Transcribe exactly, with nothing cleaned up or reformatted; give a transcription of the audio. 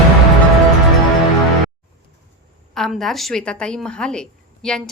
आमदार श्वेताताई महाले यांच्या.